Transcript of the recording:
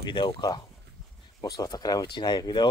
Videókkal. Most szóltak rá, hogy csináljak videót.